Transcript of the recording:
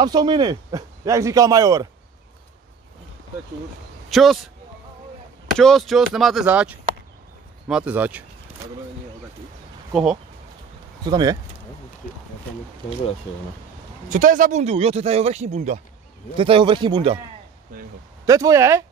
Tam jsou miny, jak říkal major. Čus. Čus, čus, nemáte zač. Nemáte zač. Koho? Co tam je? Co to je za bundu? Jo, to je ta jeho vrchní bunda. To je ta jeho vrchní bunda. To je tvoje?